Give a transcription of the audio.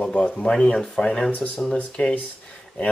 About money and finances in this case.